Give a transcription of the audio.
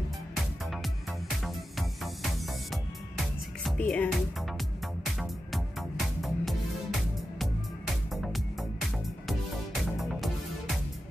6 p.m.